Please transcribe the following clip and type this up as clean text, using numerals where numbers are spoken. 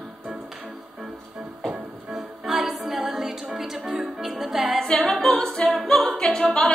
I smell a little bit of poo in the van. Sarah, move, Sarah, move, get your butt.